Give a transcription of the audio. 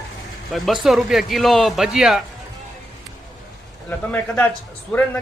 ભાઈ, 200 રૂપિયા કિલો ભજીયા. એટલે તમે કદાચ સુરેન્દ્રનગર.